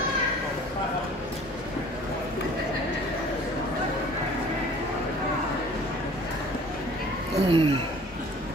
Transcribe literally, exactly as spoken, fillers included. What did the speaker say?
Mm.